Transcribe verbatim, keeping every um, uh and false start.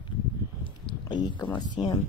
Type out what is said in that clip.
Y como siempre.